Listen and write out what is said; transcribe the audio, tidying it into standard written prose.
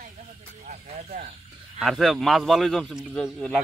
আর সে মাছ ভালোই জমছে।